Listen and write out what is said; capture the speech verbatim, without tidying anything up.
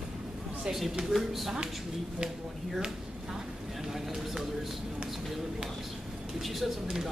uh, Safety. safety groups, Uh-huh. which we formed one here. Uh-huh. And I noticed others, you know, some of the other blocks. But you said something about.